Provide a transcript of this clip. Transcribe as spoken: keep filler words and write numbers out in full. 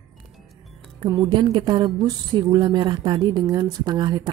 Kemudian kita rebus si gula merah tadi dengan setengah liter.